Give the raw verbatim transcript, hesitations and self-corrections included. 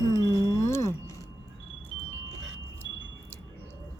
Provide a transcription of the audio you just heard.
อืม